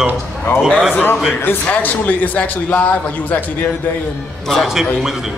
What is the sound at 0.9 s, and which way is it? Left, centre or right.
A man's voice, left.